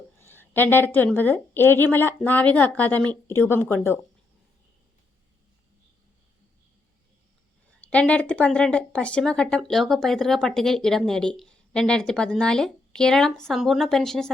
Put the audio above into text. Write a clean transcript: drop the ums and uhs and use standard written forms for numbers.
2009 ഏഴിമല നാവിക അക്കാദമി രൂപം കൊണ്ടു. 2012 പശ്ചിമഘട്ടം ലോക പൈതൃക പട്ടികയിൽ ഇടം നേടി. 2014 കേരളം സമ്പൂർണ്ണ പെൻഷൻ.